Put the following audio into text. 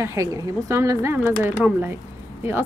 حاجة. اهي بصوا عامله إزاي، عامله زي الرملة اهي. هي.